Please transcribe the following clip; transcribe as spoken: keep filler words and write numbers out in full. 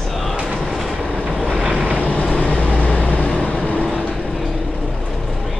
Uh,